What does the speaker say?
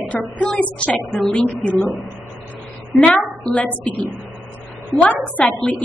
Please check the link below. Now, let's begin. What exactly